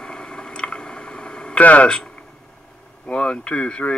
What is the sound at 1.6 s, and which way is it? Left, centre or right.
Speech, left.